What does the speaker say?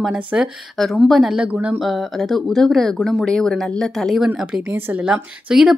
மனசு, ரொம்ப நல்ல குணம், அதாவது உதவுற குணமுடைய ஒரு நல்ல தலைவன் அப்படின்னே சொல்லலாம். ஸோ இதை